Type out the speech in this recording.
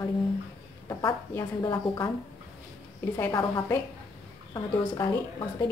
Paling tepat yang saya udah lakukan. Jadi saya taruh HP sangat jauh sekali, maksudnya.